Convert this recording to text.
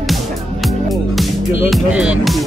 Get another one if you